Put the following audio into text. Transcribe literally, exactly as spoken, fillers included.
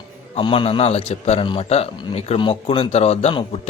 అమ్మ నాన్న అలా చెప్పారనమాట. ఇక్కడ మొక్కున్న తర్వాత నువ్వు పుట్టే.